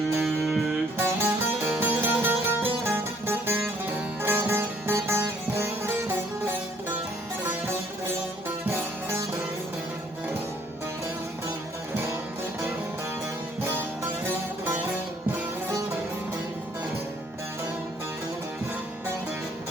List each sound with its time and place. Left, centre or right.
0.2 s music: centre
0.9 s music: right
8.4 s music: right
13.6 s music: right